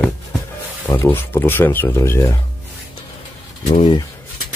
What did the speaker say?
Подушенцию, друзья. Ну и